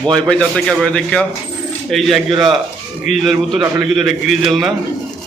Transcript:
ভয় পাইতেছে ক্যামেরা দেখা। এই যে একজোড়া গ্রিজেলের ভিতর, আসলে কিন্তু এটা গ্রিজেল না।